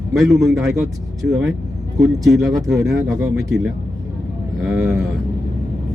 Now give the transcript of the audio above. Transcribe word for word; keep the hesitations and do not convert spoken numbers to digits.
ไม่รู้เมืองไทยก็เชื่อไหมคุณจีนแล้วก็เธอนะเราก็ไม่กินแล้ว เออ